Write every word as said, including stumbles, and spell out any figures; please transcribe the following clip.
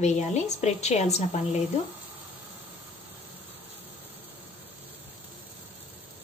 వేయాలి, స్ప్రెడ్ చేయాల్సిన పని లేదు.